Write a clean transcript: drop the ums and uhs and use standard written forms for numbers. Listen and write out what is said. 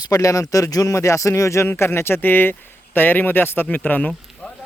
पडल्यानंतर जूनमध्ये असं नियोजन करण्याच्या ते तयारीमध्ये असतात मित्रांनो.